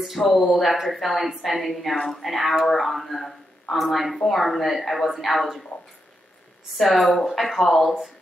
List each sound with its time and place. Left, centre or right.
0.0 s a woman's voice: centre
6.8 s a woman's voice: centre